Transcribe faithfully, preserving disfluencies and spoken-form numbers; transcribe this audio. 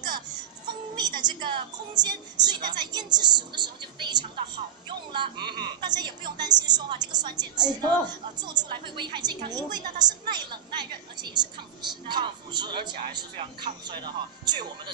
个封闭的这个空间，所以呢，在腌制食物的时候就非常的好用了。嗯嗯，大家也不用担心说哈，这个酸碱值呢，呃，做出来会危害健康，因为呢它是耐冷耐热，而且也是抗腐蚀的。抗腐蚀，而且还是非常抗衰的哈。据我们的。